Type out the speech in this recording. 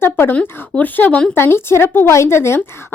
நடத்தப்படும் உற்சவம் தனிச்சிறப்பு வாய்ந்தது.